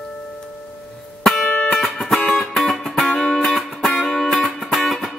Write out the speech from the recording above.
(no speech)